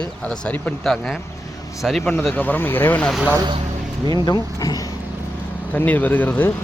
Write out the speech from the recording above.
அதை சரி பண்ணிட்டாங்க. சரி பண்ணதுக்கப்புறம் இறைவன் அருளால் மீண்டும் தண்ணீர் வருகிறது.